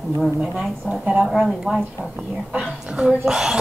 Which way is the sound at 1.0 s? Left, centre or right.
Right.